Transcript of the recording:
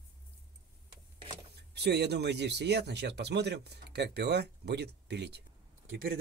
Все, я думаю, здесь все ясно. Сейчас посмотрим, как пила будет пилить. Теперь.